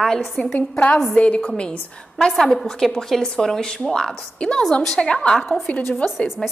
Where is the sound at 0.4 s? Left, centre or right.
Left.